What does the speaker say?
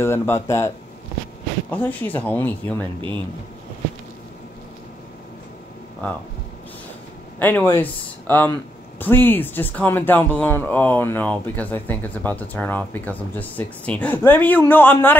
About that. Also, she's a only human being. Wow. Anyways, please just comment down below. Oh no, because I think it's about to turn off because I'm just 16. Let me you know I'm not.